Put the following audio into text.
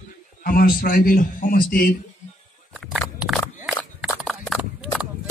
আমাৰ চৰাইবিল সমষ্টিৰ।